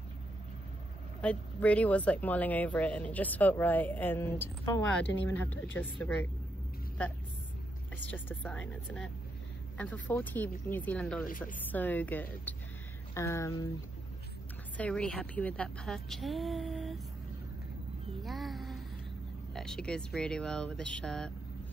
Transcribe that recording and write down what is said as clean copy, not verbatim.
I really was like mulling over it and it just felt right. And oh wow, I didn't even have to adjust the rope. It's just a sign, isn't it? And for 40 New Zealand dollars, that's so good. So really happy with that purchase. Yeah. It actually goes really well with the shirt.